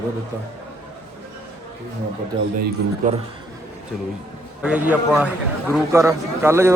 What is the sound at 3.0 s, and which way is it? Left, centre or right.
Speech, right.